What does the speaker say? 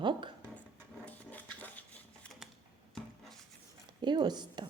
І ось так.